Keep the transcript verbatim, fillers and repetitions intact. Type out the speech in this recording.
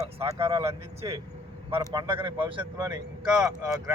సహకారాలు అందించి మరి పండగని భవిష్యత్తులోని ఇంకా.